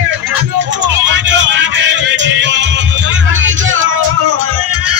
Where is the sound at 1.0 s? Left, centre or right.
Centre.